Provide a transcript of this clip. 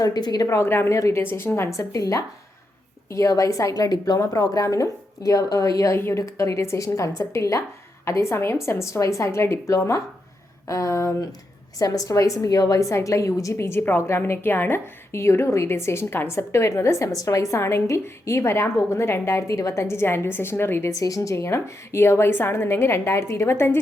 Certificate പ്രോഗ്രാമിന് re registration concept ഇല്ല. Year vice ആയിട്ടുള്ള ഡിപ്ലോമ പ്രോഗ്രാമിനും ഈ ഒരു re registration concept ഇല്ല. അതേസമയം സെമസ്റ്റർ വൈസ് ആയിട്ടുള്ള ഡിപ്ലോമ, സെമസ്റ്റർ വൈസും ഇയർ വൈസ് ആയിട്ടുള്ള UG PG പ്രോഗ്രാമിനൊക്കെയാണ് ഈ ഒരു re registration concept വരുന്നത്. സെമസ്റ്റർ വൈസ് ആണെങ്കിൽ ഈ വരാൻ പോകുന്ന 2025 ജാനുവരി സെഷനിൽ റീ രജിസ്ട്രേഷൻ ചെയ്യണം. ഇയർ വൈസ് ആണെന്നുണ്ടെങ്കിൽ 2025.